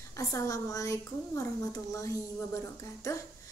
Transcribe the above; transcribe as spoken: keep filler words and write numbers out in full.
Assalamualaikum warahmatullahi wabarakatuh.